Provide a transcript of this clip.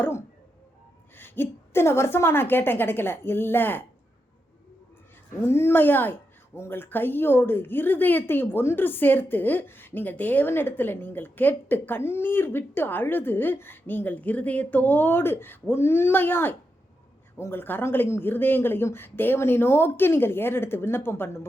வரும். இத்தனை வருஷமா நான் கேட்டேன், கிடைக்கல. இல்லை, உண்மையாய் உங்கள் கையோடு இருதயத்தையும் ஒன்று சேர்த்து நீங்கள் தேவனிடத்தில் நீங்கள் கேட்டு கண்ணீர் விட்டு அழுது நீங்கள் இருதயத்தோடு உண்மையாய் உங்கள் கரங்களையும் இருதயங்களையும் தேவனை நோக்கி நீங்கள் ஏறெடுத்து விண்ணப்பம் பண்ணும்.